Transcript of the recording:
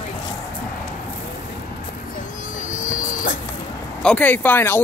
Okay, fine. I'll